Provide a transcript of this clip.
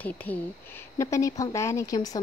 នៅពេលនេះផងដែរនាងខ្ញុំសូម។